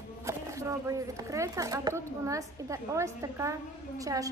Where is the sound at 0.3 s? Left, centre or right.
Centre.